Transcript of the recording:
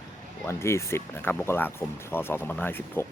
วันที่ 10 นะครับมกราคม พศ 2516